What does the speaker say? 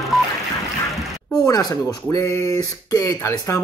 Muy buenas amigos culés, ¿qué tal estamos?